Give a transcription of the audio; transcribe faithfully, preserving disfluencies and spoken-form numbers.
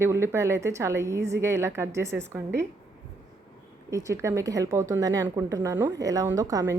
ఉల్లిపాయలు అయితే చాలా ఈజీగా ఇలా కట్ చేసేసుకోండి. ఈ చిట్కా మీకు హెల్ప్ అవుతుందని అనుకుంటున్నాను. ఎలా ఉందో కామెంట్.